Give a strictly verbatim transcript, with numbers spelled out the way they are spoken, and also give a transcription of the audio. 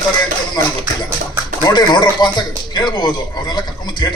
ಅಂತ ನನಗೆ ಗೊತ್ತಿಲ್ಲ. ನೋಡಿ ನೋಡ್ರಪ್ಪ ಅಂತ ಕೇಳ್ಬಹುದು. ಅವ್ರನ್ನೆಲ್ಲ ಕರ್ಕೊಂಡು ಥಿಯೇಟರ್.